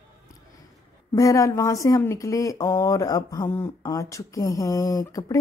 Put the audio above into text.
बहरहाल वहाँ से हम निकले और अब हम आ चुके हैं कपड़े।